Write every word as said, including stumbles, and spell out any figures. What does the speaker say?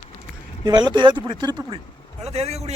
நீ வெள்ளத்தை ஏற்றி பிடி, திருப்பி பிடி. வெள்ளத்தை எதுக்க கூடிய.